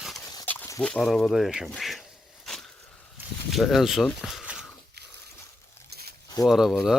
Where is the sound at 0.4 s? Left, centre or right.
Left.